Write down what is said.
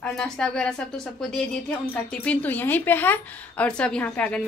और नाश्ता वगैरह सब तो सबको दे दिए थे, उनका टिफिन तो यहीं पे है और सब यहाँ पे आंगन में।